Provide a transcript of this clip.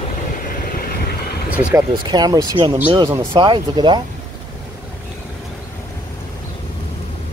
So it's got those cameras here on the mirrors on the sides. Look at that.